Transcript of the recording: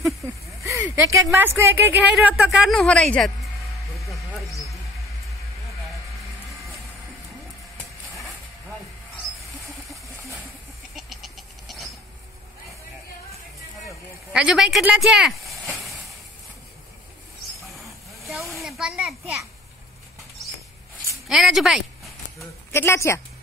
એક એક બાસ્કો એક એક હેરો તો કારનું હોરાઈ જાત. રાજુભાઈ કેટલા થયા? 14 ને 15 થયા. હે રાજુભાઈ, કેટલા થયા?